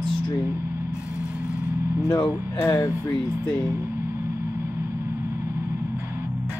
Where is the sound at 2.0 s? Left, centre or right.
Left.